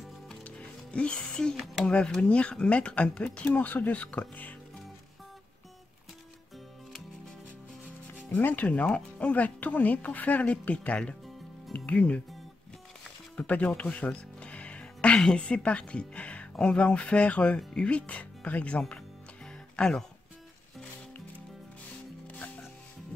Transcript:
Ici, on va venir mettre un petit morceau de scotch. Et maintenant, on va tourner pour faire les pétales du nœud. Je peux pas dire autre chose. Allez, c'est parti. On va en faire 8, par exemple. Alors,